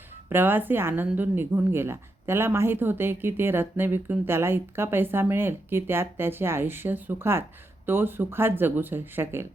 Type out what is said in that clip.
प्रवासी आनंदून निघून गेला. त्याला माहीत होते की ते रत्न विकून त्याला इतका पैसा मिळेल की त्यात त्याचे आयुष्य सुखात, तो सुखात जगू शकेल.